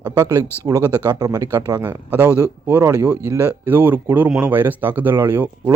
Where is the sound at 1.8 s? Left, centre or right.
Right.